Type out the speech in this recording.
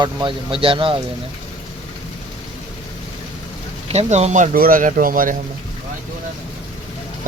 મજા ના આવે એને. કેમ તમે અમારે ડોરા કાઢો અમારે સામે?